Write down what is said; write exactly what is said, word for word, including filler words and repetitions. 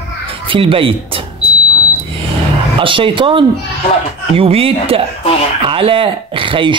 في البيت. الشيطان يبيت على خيشوم.